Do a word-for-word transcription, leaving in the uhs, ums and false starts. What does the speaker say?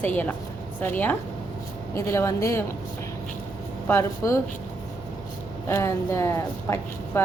செய்யலாம். சரியா? இதில் வந்து பருப்பு, இந்த ப.